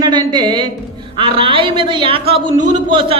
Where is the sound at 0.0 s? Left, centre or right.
Centre.